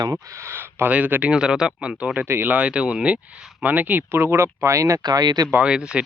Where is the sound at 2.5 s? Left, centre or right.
Centre; by 5.0 s right.